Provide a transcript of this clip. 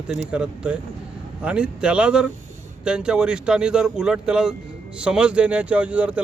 त्यांनी करत आहे आणि त्याला जर त्यांच्या वरिष्ठांनी जर उलट त्याला समज देण्याच्या ऐवजी जर त्याला.